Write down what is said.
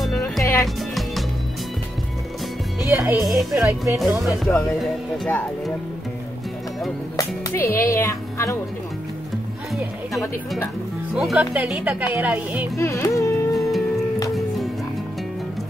Lo que hay aquí. Pero hay fenómenos. Sí, ella, a lo último. Estamos disfrutando. Un coctelito cayera bien.